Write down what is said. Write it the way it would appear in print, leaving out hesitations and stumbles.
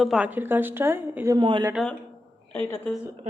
তো পাখির কাছটায় এই যে ময়লাটা এইটাতে।